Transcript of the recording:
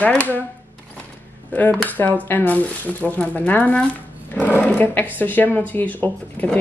Druiven besteld. En dan dus een tros met bananen. Ik heb extra jam, want die is op. Ik heb